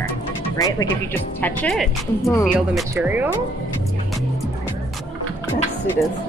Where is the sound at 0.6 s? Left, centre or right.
Centre.